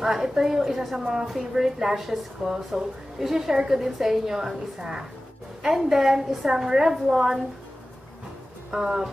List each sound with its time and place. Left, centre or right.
0.0 s a woman's voice: centre
0.9 s a woman's voice: centre
5.6 s a woman's voice: centre
8.7 s a woman's voice: centre